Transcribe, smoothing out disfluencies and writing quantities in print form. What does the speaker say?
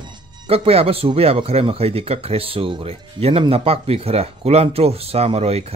ꯀꯛꯄ ꯌꯥꯕ ꯁꯨꯕ ꯌꯥꯕ ꯈꯔ ꯃꯈꯩꯗꯤ ꯀꯛꯈ꯭ꯔꯦ, ꯁꯨꯈ꯭ꯔꯦ꯫ ꯌꯦꯅꯝ ꯅꯄꯥꯛꯄꯤ ꯈꯔ, ꯀꯨꯂꯥꯟꯇ꯭ꯔꯣ, ꯁꯥ ꯃꯔꯣꯏ ꯈꯔ꯫